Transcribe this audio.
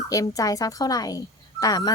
เอมใจสักเท่าไหร่ แต่